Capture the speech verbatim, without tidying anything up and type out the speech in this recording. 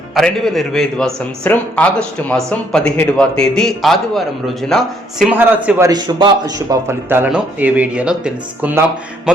రెండు వేల ఇరవై ఐదవ సంవత్సరం ఆగస్టు మాసం పదిహేడవ తేదీ ఆదివారం రోజున సింహరాశి వారి శుభ అశుభ ఫలితాలను ఈ వీడియోలో తెలుసుకుందాం.